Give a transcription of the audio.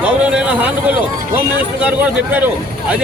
గౌరవనీయ honourable home minister గారు కూడా చెప్పారు. అదే.